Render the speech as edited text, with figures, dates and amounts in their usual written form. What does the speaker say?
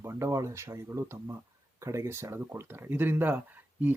ಬಂಡವಾಳಶಾಹಿಗಳು ತಮ್ಮ ಕಡೆಗೆ ಸೆಳೆದುಕೊಳ್ತಾರೆ. ಇದರಿಂದ ಈ